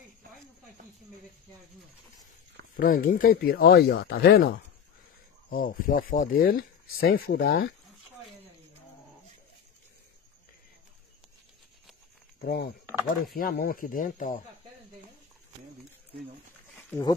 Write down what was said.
Franguinho caipira. Olha aí, ó. Tá vendo, ó? Ó, o fiofó dele, sem furar. Pronto. Agora enfia a mão aqui dentro, ó. Eu vou